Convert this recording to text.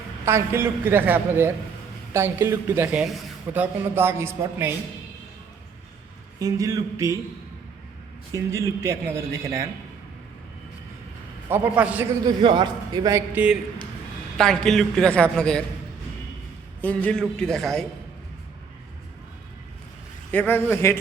টাঙ্কির লুকটি দেখায় আপনাদের। টাঙ্কির লুকটি দেখেন, কোথাও কোনো দাগ স্পট নেই। ইঞ্জিন লুকটি এক নজরে দেখে নেন। অপর পাশে কিন্তু ভিউয়ার্স, এই বাইকটির টাঙ্কির লুকটি দেখায় আপনাদের, ইঞ্জিন লুকটি দেখায়। এরপর হেড।